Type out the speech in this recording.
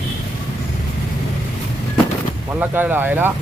വള്ളക്കാരുടെ അയല.